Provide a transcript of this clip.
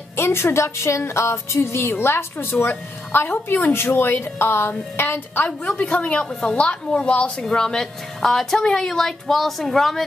Introduction to the Last Resort. I hope you enjoyed, and I will be coming out with a lot more Wallace and Gromit. Tell me how you liked Wallace and Gromit.